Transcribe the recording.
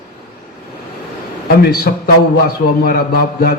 અમે સપ્તાહ વાસો અમારા બાપ દાદા.